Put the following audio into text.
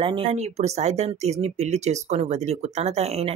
అలానే ఇప్పుడు సాయిధరమ్ తేజ్ ని పెళ్లి చేసుకొని వదిలేకు తనదైన.